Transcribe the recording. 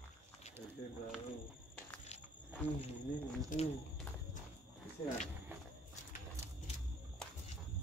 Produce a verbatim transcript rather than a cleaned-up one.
Qué raro.